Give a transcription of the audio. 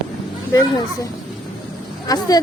বের হয়েছে। আস্তে।